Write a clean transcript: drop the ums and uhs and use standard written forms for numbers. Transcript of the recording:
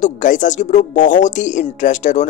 तो गाइस आज की वीडियो बहुत ही इंटरेस्टेड होने।